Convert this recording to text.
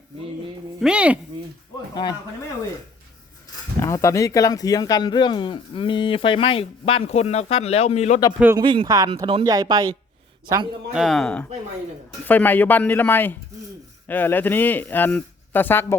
มี มี มี โอ้ย ของคนแม่เว้ย เอาตอนนี้กำลังเถียงกันเรื่องมีไฟไหม้บ้านคนนะท่าน แล้วมีรถดับเพลิงวิ่งผ่านถนนใหญ่ไปสัง ไฟไหม้เลย ไฟไหม้อยู่บ้านนิรมัย เออ แล้วทีนี้อันตาซักบอก